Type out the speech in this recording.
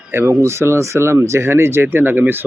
এবং হুজুর সাল্লাল্লাহু আলাইহি সাল্লাম যেখানেই যেতেন আগে মিসওয়াক।